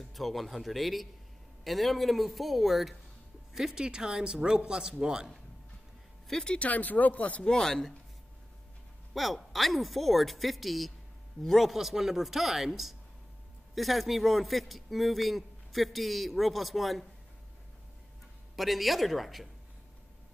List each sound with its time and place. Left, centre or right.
0.0 s speech: centre
6.2 s speech: centre
6.6 s speech: left
7.4 s speech: centre
9.1 s speech: centre
18.6 s speech: centre